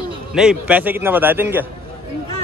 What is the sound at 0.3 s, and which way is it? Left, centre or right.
Speech, centre.